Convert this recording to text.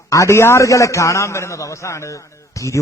അടിയാറുകളെ കാണാൻ വരുന്ന ദിവസമാണ്.